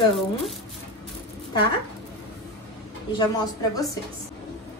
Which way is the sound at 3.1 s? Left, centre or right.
Centre.